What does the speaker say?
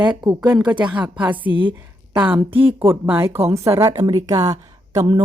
และ Google ก็จะหักภาษีตามที่กฎหมายของสหรัฐอเมริกากำหนด